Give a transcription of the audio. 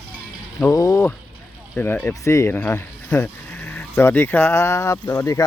โอ้ เป็น FC นะฮะ สวัสดีครับ สวัสดีครับ